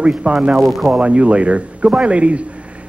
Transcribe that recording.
Respond now, we'll call on you later. Goodbye, ladies.